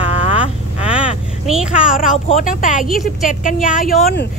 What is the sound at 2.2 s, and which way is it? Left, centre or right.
Speech, left.